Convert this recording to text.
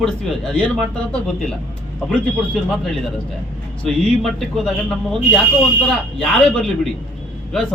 ಪಡಿಸ್ತೀವಿ, ಅದೇನು ಮಾಡ್ತಾರಂತ ಗೊತ್ತಿಲ್ಲ, ಅಭಿವೃದ್ಧಿ ಪಡಿಸ್ತೀವಿ ಅಂತ ಮಾತ್ರ ಹೇಳಿದ್ದಾರೆ ಅಷ್ಟೇ. ಸೊ ಈ ಮಟ್ಟಕ್ಕೆ ಹೋದಾಗ ನಮ್ಮ ಒಂದು ಯಾಕೋ ಒಂಥರ ಯಾರೇ ಬರಲಿ ಬಿಡಿ, ಈಗ.